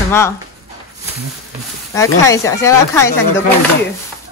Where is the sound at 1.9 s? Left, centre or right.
Centre.